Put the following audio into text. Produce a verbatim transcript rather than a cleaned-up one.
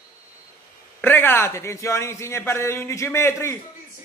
Regalate, attenzione, Insigne perde gli undici metri.